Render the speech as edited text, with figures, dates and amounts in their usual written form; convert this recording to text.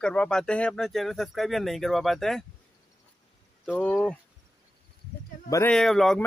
करवा पाते हैं अपना चैनल सब्सक्राइब या नहीं करवा पाते हैं। तो बने रहिएगा व्लॉग में।